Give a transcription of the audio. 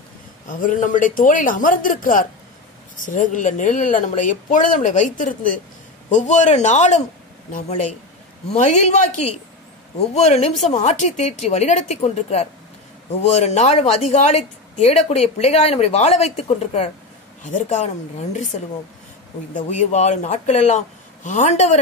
அவர் நம்முடைய தோளில் அமர்ந்திருக்கிறார். சிறகுல நிழலில் நம்மளை எப்பொழுதும் நம்மளை வைத்திருந்து ஒவ்வொரு நாளும் நம்மளை மகிழ்வாக்கி ஒவ்வொரு நிமிஷம் ஆற்றி தேற்றி வழிநடத்தி கொண்டிருக்கிறார். ஒவ்வொரு நாளும் அதிகாலை தேடக்கூடிய பிள்ளைகளாய் நம்மளை வாழ வைத்துக் கொண்டிருக்கிறார். அதற்காக நாம் நன்றி சொல்லுவோம். இந்த உயிர் வாழும் நாட்கள் எல்லாம் ஆண்டவர்.